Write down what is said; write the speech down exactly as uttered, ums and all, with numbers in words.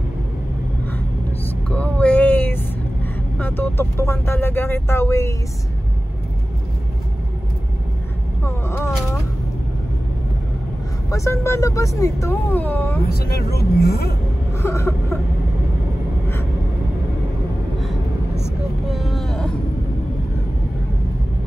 Diyos ko, Waze. Matutuktukan talaga kita, Waze. Oo. Pasan ba labas nito? National Road nga. Diyos ko po.